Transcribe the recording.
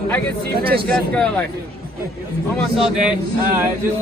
I could see Francesca like almost all day. Just.